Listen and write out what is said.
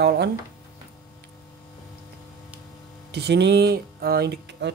All on. Di sini.